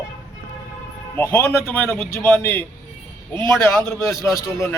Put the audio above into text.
మహోన్నతమైన ఉద్యమాన్ని ఉమ్మడి ఆంధ్రప్రదేశ్ రాష్ట్రంలో.